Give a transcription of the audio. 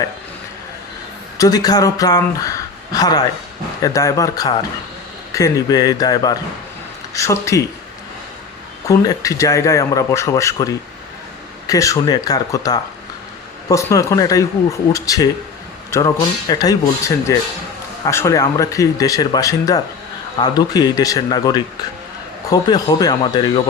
যদি কারো প্রাণ হারায়, এ দায়ভার কার? কে নিবে এই দায়ভার? সত্যি কোন একটি জায়গায় আমরা বসবাস করি, কে শুনে কার কথা? প্রশ্ন এখন এটাই উঠছে, জনগণ এটাই বলছেন যে আসলে আমরা কি এই দেশের বাসিন্দার, আদৌ কি এই দেশের নাগরিক? কবে হবে আমাদের এই?